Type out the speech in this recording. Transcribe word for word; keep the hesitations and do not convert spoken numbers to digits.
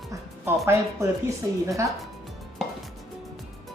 ต่อไปเปิดที่ สี่ นะครับ